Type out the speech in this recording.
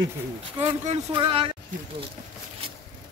कौन कौन सोया है?